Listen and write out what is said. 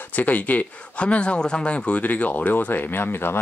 제가 이게 화면상으로 상당히 보여드리기 어려워서 애매합니다만.